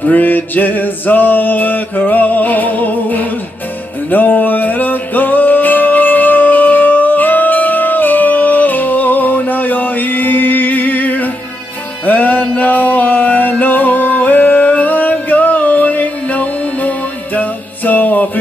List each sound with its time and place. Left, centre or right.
0.0 s music: left